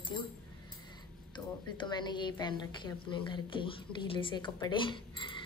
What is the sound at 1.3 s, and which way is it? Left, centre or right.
A woman's voice, centre.